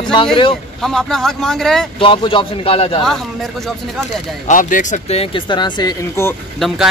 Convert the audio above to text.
मांग रहे हो? हम अपना हक मांग रहे हैं। तो आपको जॉब से निकाला जा रहा है। हाँ, मेरे को जॉब से निकाल दिया जाएगा। आप देख सकते हैं किस तरह से इनको धमकाया।